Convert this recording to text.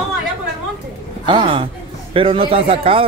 No, allá por el monte. Ah, pero no están sacados.